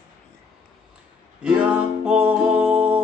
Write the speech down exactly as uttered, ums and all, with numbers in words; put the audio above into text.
ヤッホー。